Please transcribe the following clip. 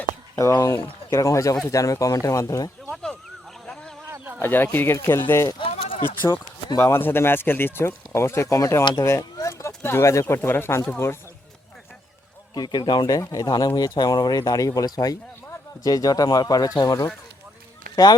এবং কীরকম হয়েছে অবশ্যই জানবে কমেন্টের মাধ্যমে। আর যারা ক্রিকেট খেলতে ইচ্ছুক বা আমাদের সাথে ম্যাচ খেলতে ইচ্ছুক, অবশ্যই কমেন্টের মাধ্যমে যোগাযোগ করতে পারো। শান্তিপুর ক্রিকেট গ্রাউন্ডে এই ধানে ভুঁইয়ে 6 মারবারই দাঁড়িয়ে বলে 6, যে যটা পারবে 6 মারুক। হ্যাঁ।